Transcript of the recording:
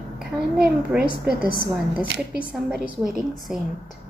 Kinda impressed with this one. This could be somebody's wedding scent.